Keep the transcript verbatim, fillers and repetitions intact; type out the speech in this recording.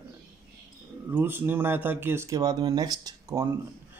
Rules नहीं बनाया था कि इसके बाद में नेक्स्ट कौन।